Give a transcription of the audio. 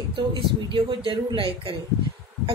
तो इस वीडियो को ज़रूर लाइक करें।